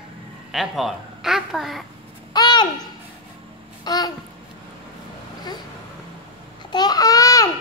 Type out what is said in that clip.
Apple. Apple. N. N. T N.